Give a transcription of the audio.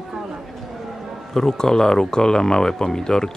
Rukola, rukola, małe pomidorki.